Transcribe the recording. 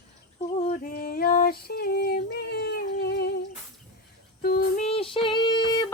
উড়ে আসে মেয়ে, তুমি সেই।